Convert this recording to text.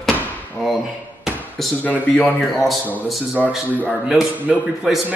This is going to be on here also. This is actually our milk replacement.